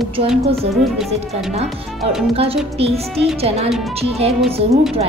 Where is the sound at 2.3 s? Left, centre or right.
Centre.